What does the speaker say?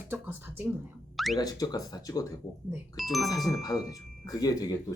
직접 가서 다 찍나요? 내가 직접 가서 다 찍어도 되고 네. 받아서. 그쪽에 사진을 받아도 되죠. 그게 되게 또.